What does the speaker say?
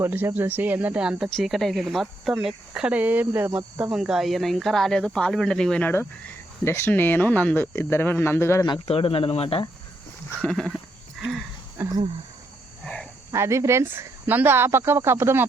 కొద్దిసేపు చూసి ఏంటంటే అంత చీకటి అయిపోయింది మొత్తం, ఎక్కడ ఏం లేదు మొత్తం. ఇంకా ఈయన ఇంకా రాలేదు, పాలు పిండనికి పోయినాడు. జస్ట్ నేను నందు ఇద్దరమే. నందుగాడు నాకు తోడున్నాడు అనమాట. అది ఫ్రెండ్స్, నందు ఆ పక్క కప్పుదాం.